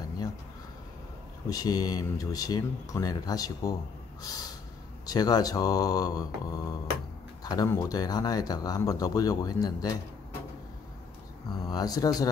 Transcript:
조심조심 분해를 하시고, 제가 다른 모델 하나에다가 한번 넣어보려고 했는데 아슬아슬.